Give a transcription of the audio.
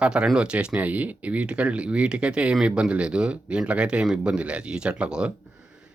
రెండు వచ్చేసినాయి. వీటికైతే ఏమి ఇబ్బంది లేదు, దీంట్లోకైతే ఏమి ఇబ్బంది లేదు ఈ చెట్లకు.